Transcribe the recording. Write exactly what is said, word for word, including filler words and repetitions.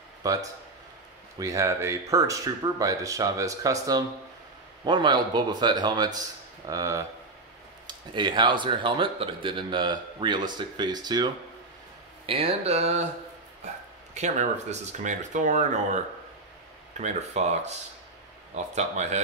But we have a Purge Trooper by DeChavez Custom, one of my old Boba Fett helmets, uh, a Hauser helmet that I did in the Realistic Phase two, and uh, I can't remember if this is Commander Thorn or Commander Fox off the top of my head.